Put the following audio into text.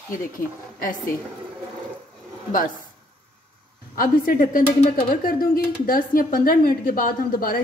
ये देखें ऐसे, बस। अब इसे ढक्कन देके मैं कवर कर दूंगी। 10 या 15 मिनट के बाद हम दोबारा।